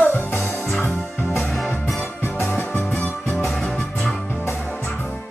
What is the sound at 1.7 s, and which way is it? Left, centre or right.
Music, centre.